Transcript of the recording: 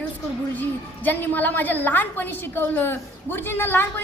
केळुसकर गुरुजी, ज्यांनी मला माझ्या लहानपणी शिकवलं. गुरुजींना लहानपणी.